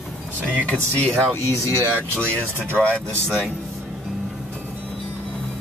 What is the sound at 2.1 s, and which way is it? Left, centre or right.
Speech, right.